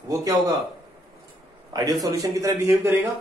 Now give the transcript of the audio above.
वो क्या होगा, आइडियल सॉल्यूशन की तरह बिहेव करेगा।